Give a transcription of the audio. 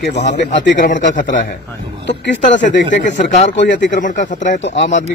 कि वहां पे अतिक्रमण का खतरा है, तो किस तरह से देखते हैं कि सरकार को ही अतिक्रमण का खतरा है तो आम आदमी?